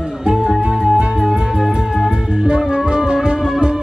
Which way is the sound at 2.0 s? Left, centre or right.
Right.